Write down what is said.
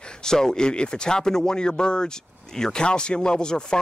So if it's happened to one of your birds, your calcium levels are fine.